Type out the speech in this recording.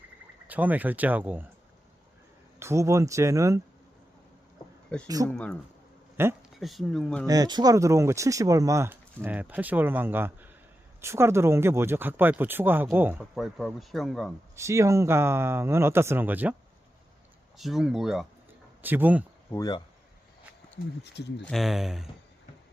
처음에 결제하고 두 번째는 86만 원. 예? 86만 원. 예, 추가로 들어온 거 70 얼마, 예, 80 얼마인가 추가로 들어온 게 뭐죠? 각파이프 추가하고 각파이프하고 시형강. C형강은 어디다 쓰는 거죠? 지붕 뭐야? 지붕. 뭐야? 이렇게 붙여주면 되지. 예.